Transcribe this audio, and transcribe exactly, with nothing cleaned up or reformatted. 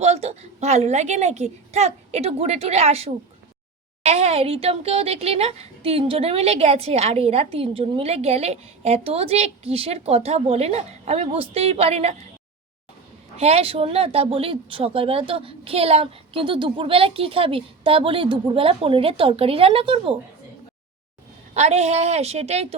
বলতো, ভালো লাগে নাকি? থাক, একটু ঘুরে টুরে আসুক। হ্যাঁ হ্যাঁ, রিতমকেও দেখলি না, তিনজনে মিলে গেছে। আর এরা তিনজন মিলে গেলে এত যে কিসের কথা বলে না, আমি বুঝতেই পারি না। হ্যাঁ শোন না, তা বলি সকালবেলা তো খেলাম, কিন্তু দুপুরবেলা কি খাবি? তা বলি দুপুরবেলা পনিরের তরকারি রান্না করব। আরে হ্যাঁ হ্যাঁ, সেটাই তো।